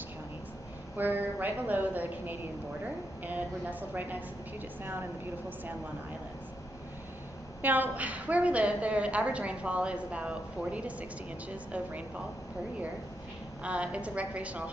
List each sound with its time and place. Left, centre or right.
0.9 s a woman's voice: right
3.9 s a woman's voice: right
7.6 s a woman's voice: right
13.6 s a woman's voice: centre